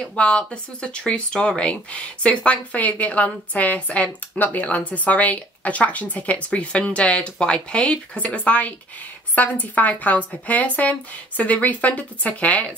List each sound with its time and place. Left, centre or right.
0.0 s speech: left